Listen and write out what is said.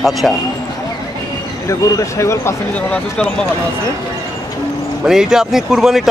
আচ্ছা, এটা গরুটার সাইওয়াল পাশে নিতে ভালো আছে, উচ্চ লম্বা ভালো আছে। মানে এটা আপনি কুরবানি।